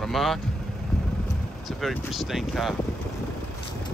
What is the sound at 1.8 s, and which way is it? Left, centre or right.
Speech, centre.